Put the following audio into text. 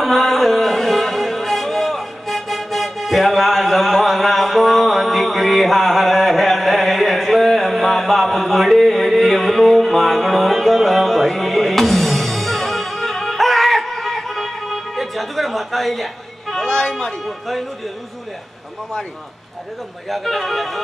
પેલા જમાનામાં દીકરી હાર હેડે એટલે મા બાપ જોડે દેવનું માગણું કર ભાઈ. એક જાદુગર માતા આઈ લ્યા. બોલાય મારી. ઓળખાઈનું દેવું છું લ્યા. ખમા મારી. અરે તો મજા કરે.